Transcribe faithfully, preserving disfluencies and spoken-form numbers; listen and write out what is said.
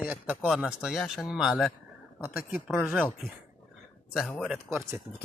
Як такого настоящого нема, але отакі прожилки. Це говорять кварцит.